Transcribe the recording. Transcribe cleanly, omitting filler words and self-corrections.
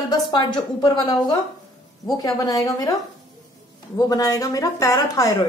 Bulbs part जो ऊपर वाला होगा वो क्या बनाएगा मेरा, वो बनाएगा मेरा पैराथायरॉइड।